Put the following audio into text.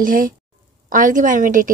है। ऑयल के बारे में डिटेल।